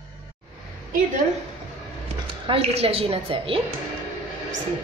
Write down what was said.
إذا هاي لك العجينة تاعي، بسم.